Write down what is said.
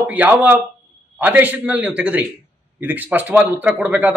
ಯಾವ ಆದೇಶದ ಮೇಲೆ ನೀವು ತೆಗೆದ್ರಿ? ಇದಕ್ಕೆ ಸ್ಪಷ್ಟವಾದ ಉತ್ತರ ಕೊಡಬೇಕಾದ.